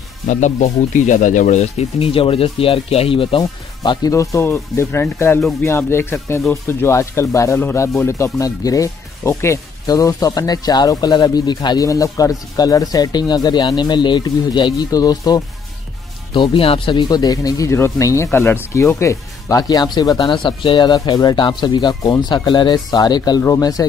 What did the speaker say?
मतलब बहुत ही ज़्यादा ज़बरदस्त, इतनी ज़बरदस्त यार क्या ही बताऊं। बाकी दोस्तों different colour look भी आप देख सकते हैं दोस्तों, जो आजकल वायरल हो रहा है, बोले तो अपना ग्रे। ओके तो दोस्तों अपन ने चारों कलर अभी दिखा दिए, मतलब कलर सेटिंग अगर आने में लेट भी हो जाएगी तो दोस्तों तो भी आप सभी को देखने की जरूरत नहीं है कलर्स की। ओके बाकी आपसे बताना सबसे ज़्यादा फेवरेट आप सभी का कौन सा कलर है सारे कलरों में से।